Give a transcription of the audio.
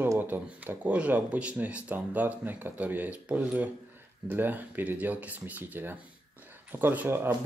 Вот он, такой же обычный, стандартный, который я использую для переделки смесителя. Ну, короче,